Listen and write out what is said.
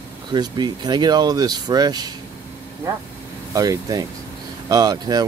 Crispy. Can I get all of this fresh? Yep. Okay, thanks. Can I have